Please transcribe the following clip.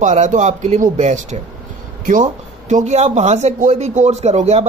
पा रहा है तो आपके लिए वो बेस्ट है। क्यों? क्योंकि आप वहां से कोई भी कोर्स करोगे, आप।